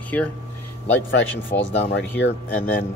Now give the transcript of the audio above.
Here, light fraction falls down right here, and then